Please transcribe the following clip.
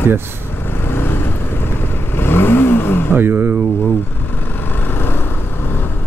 S, ಅಯ್ಯೋ.